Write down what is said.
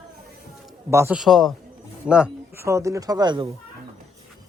বাসের শ না, শ দিলে ঠকায় যাবো।